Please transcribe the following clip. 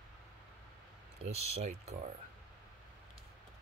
The sidecar.